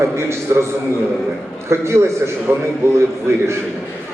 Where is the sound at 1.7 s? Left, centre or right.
Right.